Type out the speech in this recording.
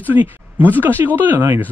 別に難しいことじゃないんです。